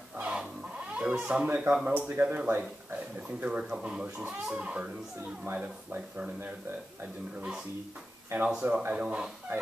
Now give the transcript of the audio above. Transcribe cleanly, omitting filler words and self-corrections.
There was some that got muddled together. Like, I think there were a couple motion-specific burdens that you might have like thrown in there that I didn't really see. And also, I don't.